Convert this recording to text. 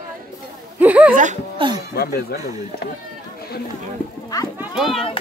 Iza. Bambe izandla zethu.